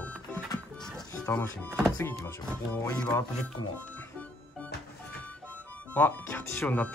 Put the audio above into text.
楽しみ。次行きましょう。おー、いいわ、アートブックも。あ、キャティションになっ